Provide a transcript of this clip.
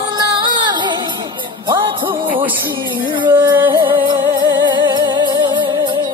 哪里花吐新蕊。